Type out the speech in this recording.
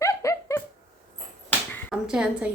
आमच्या यांचा.